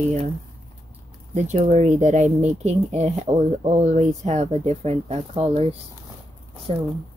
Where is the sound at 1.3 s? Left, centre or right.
Right.